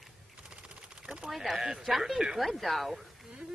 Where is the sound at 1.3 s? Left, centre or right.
Centre.